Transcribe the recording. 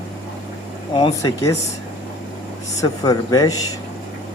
18 05.